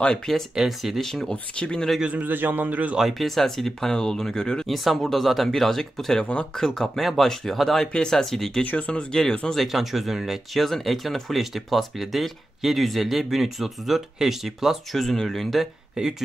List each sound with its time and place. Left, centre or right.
0.6 s speech: centre
1.0 s speech: centre
1.3 s speech: centre
2.1 s a man's voice: right
3.0 s speech: centre
4.6 s speech: centre
7.0 s speech: centre
8.6 s speech: left
9.6 s speech: centre
16.0 s speech: centre